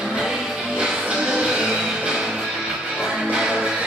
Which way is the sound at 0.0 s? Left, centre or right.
Centre.